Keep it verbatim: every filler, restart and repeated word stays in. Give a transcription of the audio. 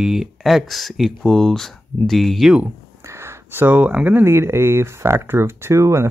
Dx equals du. So I'm gonna need a factor of two and a